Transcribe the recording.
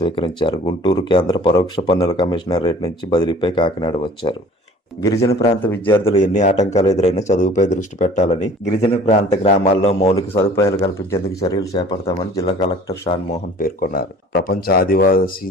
స్వీకరించారు. గుంటూరు కేంద్ర పరోక్ష పన్నుల కమిషనరేట్ నుంచి బదిలీపై కాకినాడ వచ్చారు. గిరిజన ప్రాంత విద్యార్థులు ఎన్ని ఆటంకాలు ఎదురైనా చదువుపై దృష్టి పెట్టాలని, గిరిజన ప్రాంత గ్రామాల్లో మౌలిక సదుపాయాలు కల్పించేందుకు చర్యలు చేపడతామని జిల్లా కలెక్టర్ షాన్ మోహన్ పేర్కొన్నారు. ప్రపంచ ఆదివాసీ